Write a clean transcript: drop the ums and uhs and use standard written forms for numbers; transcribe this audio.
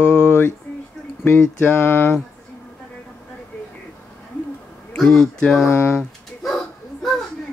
ーい、みーちゃん。みーちゃん。